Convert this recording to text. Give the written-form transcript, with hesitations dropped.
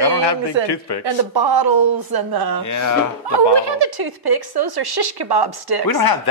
I don't have big toothpicks. And the bottles and the... Yeah, the bottles. We have the toothpicks. Those are shish kebab sticks. We don't have